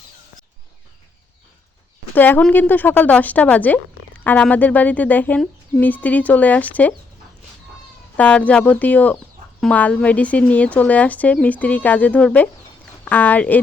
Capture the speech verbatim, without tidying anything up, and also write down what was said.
তো এখন কিন্তু সকাল দশটা বাজে, আর আমাদের বাড়িতে দেখেন মিস্ত্রি চলে আসছে, তার যাবতীয় মাল মেডিসিন নিয়ে চলে আসছে, মিস্ত্রি কাজে ধরবে। আর।